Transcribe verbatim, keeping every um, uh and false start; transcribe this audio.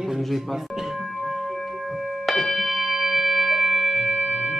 Poniżej pasa.